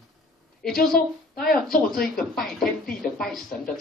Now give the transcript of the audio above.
也就是说，他要做这一个拜天地的、拜神的。